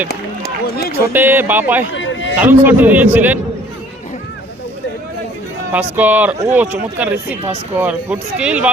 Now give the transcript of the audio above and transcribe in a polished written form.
ছোটে বাপায় দারুণ শট নিয়েছিলেন ভাস্কর। ও চমৎকার receive Bhaskar, good skill.